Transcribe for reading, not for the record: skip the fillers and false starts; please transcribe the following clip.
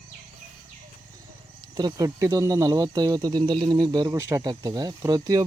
ಈ ಥರ ಕಟ್ಟಿದೊಂದು 40-50 ದಿನದಲ್ಲಿ ನಿಮಗೆ ಬೇರುಗಳು ಸ್ಟಾರ್ಟ್ ಆಗ್ತವೆ. ಪ್ರತಿಯೊಬ್ಬ.